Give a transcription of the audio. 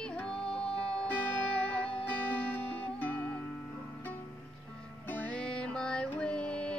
Home. When my way.